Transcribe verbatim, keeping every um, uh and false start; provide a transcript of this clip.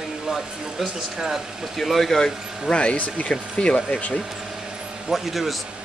Like your business card with your logo raised, you can feel it actually. What you do is